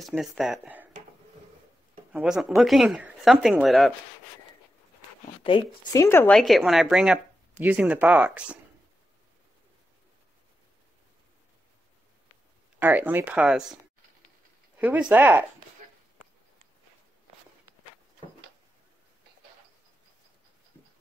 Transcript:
Just missed that. I wasn't looking. Something lit up. They seem to like it when I bring up using the box. All right, let me pause. Who was that?